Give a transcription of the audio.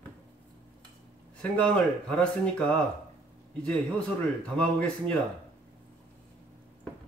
생강을 갈았으니까 이제 효소를 담아 보겠습니다.